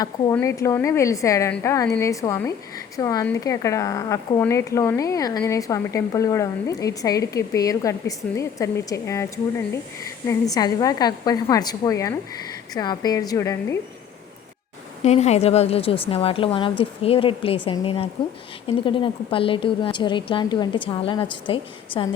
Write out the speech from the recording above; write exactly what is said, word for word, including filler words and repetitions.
ఆ కోనేటిలోనే వెలిసాడంట ఆంజనేయ స్వామి. సో అందుకే అక్కడ ఆ కోనేటిలోనే ఆంజనేయ స్వామి టెంపుల్ కూడా ఉంది. ఇటు సైడ్కి పేరు కనిపిస్తుంది, ఒకసారి మీరు చూడండి. నేను చదివా కాకపోతే మర్చిపోయాను. సో ఆ పేరు చూడండి. నేను హైదరాబాద్లో చూసిన వాటిలో one of the favourite place అండి నాకు. ఎందుకంటే నాకు పల్లెటూరు ఇట్లాంటివి అంటే చాలా నచ్చుతాయి. సో అందుకే.